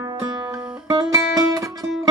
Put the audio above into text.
(no speech)